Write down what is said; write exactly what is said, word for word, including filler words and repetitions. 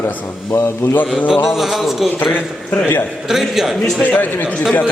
Адреса? Б- Бульвар Данила Галицького. Три, п'ять. три п'ять. Там.